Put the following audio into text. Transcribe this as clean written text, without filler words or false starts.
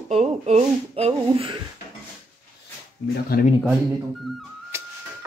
ओ ओ ओ मेरा खाना भी निकाल ही लेता हूँ।